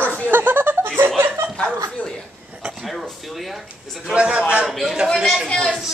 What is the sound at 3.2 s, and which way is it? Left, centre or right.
Speech, centre.